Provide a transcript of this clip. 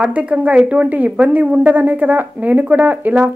ఆర్థికంగా ఎటువంటి ఇబ్బంది ఉండదనే కదా నేను కూడా ఇలా.